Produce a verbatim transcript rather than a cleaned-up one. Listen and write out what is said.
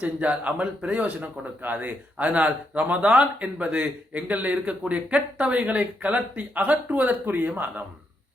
செஞ்சால் அமல் பிரயோஜனம் கொடுக்காது. அதனால் ரமதான் என்பது எங்களில் இருக்கக்கூடிய கெட்டவைகளை கலட்டி அகற்றுவதற்குரிய மாதம்.